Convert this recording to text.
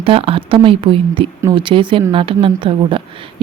అర్థమైపోయింది నువ్వు చేసే నటనంతా కూడా.